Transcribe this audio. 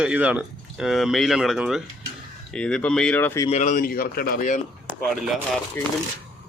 ഇതാണ് മെയിലാണ് കിടക്കുന്നത്. ഇതിപ്പോൾ മെയിലാണോ ഫീമെയിലാണോ എനിക്ക് കറക്റ്റായിട്ട് അറിയാൻ പാടില്ല. ആർക്കെങ്കിലും